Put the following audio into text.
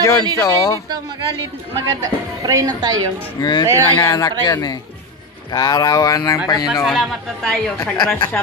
Jones, oh. Dito, magalit, pray na tayo. Ngayon Pray pray. pinanganak yan eh. Kaarawan ng Panginoon. Magpasalamat na tayo sa grasya.